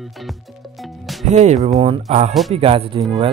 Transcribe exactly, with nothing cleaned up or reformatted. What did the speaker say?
Hey everyone, I hope you guys are doing well.